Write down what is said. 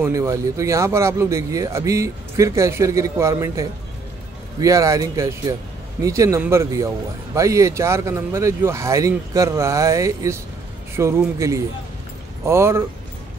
होने वाली है। तो यहाँ पर आप लोग देखिए, अभी फिर कैशियर की रिक्वायरमेंट है, we are hiring cashier, नीचे नंबर दिया हुआ है। भाई ये HR का नंबर है जो हायरिंग कर रहा है इस शोरूम के लिए। और।